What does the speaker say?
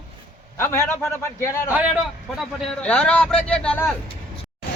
આમ હેડો ફટાફટ ઘેર હેડો. હા, હેડો ફટાફટ હેડો. હેડો આપણે જેઠાલાલ.